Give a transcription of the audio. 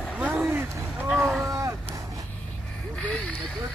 Maali?